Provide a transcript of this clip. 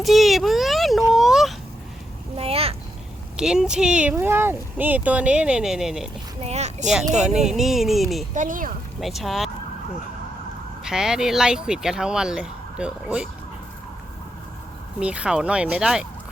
ฉี่เพื่อนหนู ไหนอะ กินฉี่เพื่อน นี่ตัวนี้นี่นี่นี่นี่ ไหนอะ เนี่ยตัวนี้นี่นี่นี่ ตัวนี้เหรอ ไม่ใช่ แพ้นี่ไล่ขวิดกันทั้งวันเลยเดี๋ยวอุ้ย มีเข่าหน่อยไม่ได้